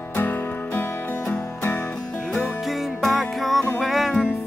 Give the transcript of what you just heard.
Looking back on when.